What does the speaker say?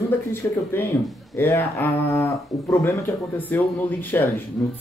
Segunda crítica que eu tenho é o problema que aconteceu no League Challenge, no